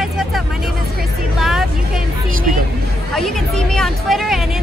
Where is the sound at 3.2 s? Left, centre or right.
Centre.